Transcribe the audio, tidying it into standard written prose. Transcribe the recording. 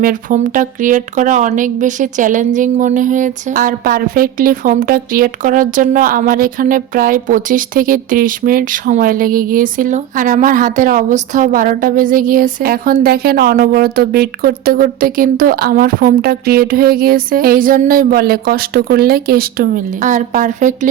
ফোমটা create করা অনেক বেশি চ্যালেঞ্জিং মনে হয়েছে। আর পারফেক্টলি ফোমটা ক্রিয়েট করার জন্য আমার এখানে প্রায় 25 থেকে 30 মিনিট সময় লেগে গিয়েছিল। আর আমার হাতের অবস্থাও 12টা বেজে গিয়েছে। এখন দেখেন অনবরত বিট করতে করতে কিন্তু আমার ফোমটা ক্রিয়েট হয়ে গিয়েছে। এই জন্যই বলে কষ্ট করলে কেষ্ট মেলে। আর পারফেক্টলি।